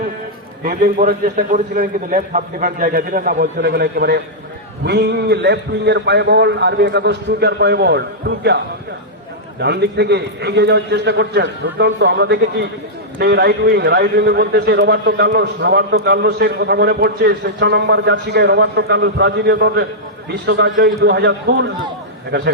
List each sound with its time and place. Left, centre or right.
0.6 s a man's voice: right
9.6 s a man's voice: right